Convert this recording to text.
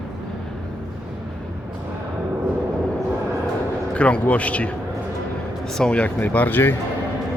Krągłości są jak najbardziej.